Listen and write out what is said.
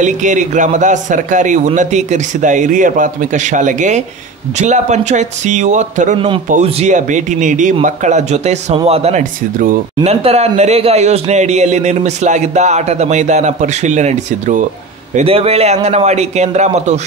ಕಲಿಕೇರಿ ಗ್ರಾಮದ ಸರ್ಕಾರಿ ಉನ್ನತೀಕರಿಸಿದ ಹಿರಿಯ ಪ್ರಾಥಮಿಕ ಶಾಲೆಗೆ ಜಿಲ್ಲಾ ಪಂಚಾಯತ್ ಸಿಇಒ ತರನ್ನುಮ್ ಫೌಜಿಯಾ ಭೇಟಿ ನೀಡಿ ಮಕ್ಕಳ ಜೊತೆ ಸಂವಾದ ನಡೆಸಿದರು. ನಂತರ ನರೇಗಾ ಯೋಜನೆ ಅಡಿಯಲ್ಲಿ ನಿರ್ಮಿಸಲಾಗಿದ್ದ ಆಟದ ಮೈದಾನ ಪರಿಶೀಲನೆ ನಡೆಸಿದರು. ಇದೇ ವೇಳೆ ಅಂಗನವಾಡಿ ಕೇಂದ್ರ ಮತ್ತು